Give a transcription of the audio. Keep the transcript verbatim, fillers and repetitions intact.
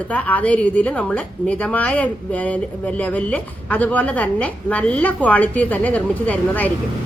അതേ രീതിയിൽ നമ്മൾ മിതമായ ലെവലിൽ അതുപോലെ തന്നെ നല്ല ക്വാളിറ്റി തന്നെ നിർമ്മിച്ചു തരുന്നതായിരിക്കും.